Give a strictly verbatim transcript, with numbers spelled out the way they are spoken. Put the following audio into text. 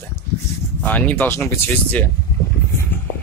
Они должны быть везде.